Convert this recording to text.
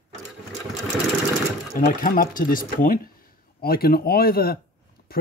And I come up to this point, I can either